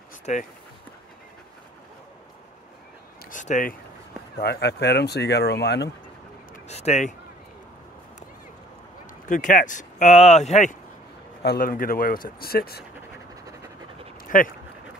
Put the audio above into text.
Stay. Stay. Right, I fed him, so you got to remind him. Stay. Good catch. Hey. I let him get away with it. Sit. Hey.